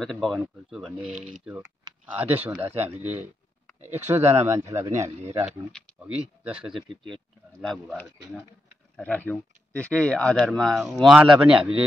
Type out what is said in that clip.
मात्रै बगान खोल्छु भन्ने त्यो आदेश हुँदा चाहिँ हामीले 100 जना मान्छेलाई पनि हामीले राख्यौँ अघि, जसको चाहिँ 58 लागु भएको थिएन, राख्यौँ। त्यसकै आधारमा उहाँलाई पनि हामीले।